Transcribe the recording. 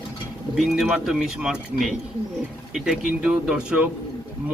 বিন্দুমাত্র মিসমার্ক নেই। এটা কিন্তু দর্শক।